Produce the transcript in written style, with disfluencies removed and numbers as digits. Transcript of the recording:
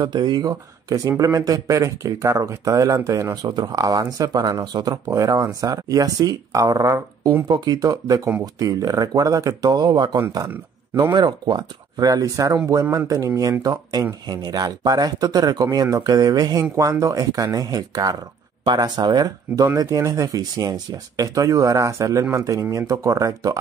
Te digo que simplemente esperes que el carro que está delante de nosotros avance para nosotros poder avanzar y así ahorrar un poquito de combustible. Recuerda que todo va contando. Número 4. Realizar un buen mantenimiento en general. Para esto te recomiendo que de vez en cuando escanees el carro para saber dónde tienes deficiencias. Esto ayudará a hacerle el mantenimiento correcto.